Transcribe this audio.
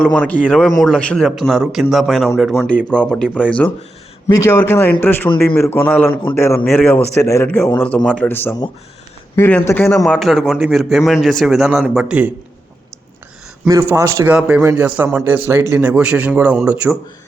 మనకి 23 లక్షలు చెప్తున్నారు కింద పైన ఉండేటువంటి ప్రాపర్టీ ప్రైజు. మీకు ఎవరికైనా ఇంట్రెస్ట్ ఉండి మీరు కొనాలనుకుంటే నేరుగా వస్తే డైరెక్ట్గా ఓనర్తో మాట్లాడిస్తాము. మీరు ఎంతకైనా మాట్లాడుకోండి. మీరు పేమెంట్ చేసే విధానాన్ని బట్టి మీరు ఫాస్ట్గా పేమెంట్ చేస్తామంటే స్లైట్లీ నెగోషియేషన్ కూడా ఉండొచ్చు.